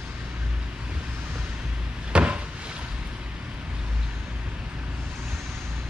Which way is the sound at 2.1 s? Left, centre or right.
Right.